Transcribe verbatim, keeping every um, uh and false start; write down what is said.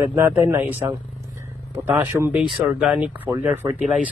Natin ay isang potassium-based organic foliar fertilizer.